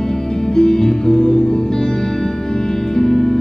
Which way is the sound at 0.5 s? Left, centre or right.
Centre.